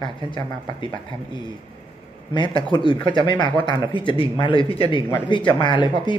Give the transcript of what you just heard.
าสฉันจะมาปฏิบัติธรรมอีก แม้แต่คนอื่นเขาจะไม่มาก็ตามนะพี่จะดิ่งมาเลยพี่จะดิ่งมาพี่จะมาเลยเพราะพี่